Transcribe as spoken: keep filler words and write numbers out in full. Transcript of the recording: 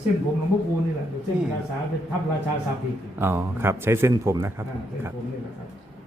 เส้นผมหลวงพ่อคูณนี่แหละเส้นราชาเป็นทับราชาศัพท์อีก อ๋อครับ ใช้เส้นผมนะครับ อ่าครับ เส้นผมนี่แหละครับ